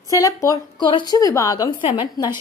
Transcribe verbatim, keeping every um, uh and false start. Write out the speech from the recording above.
ചിലപ്പോൾ കുറച്ചു വിഭാഗം സെമൻ നശിച്ചു.